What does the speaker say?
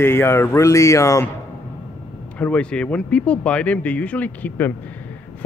They are really, how do I say it? When people buy them, they usually keep them.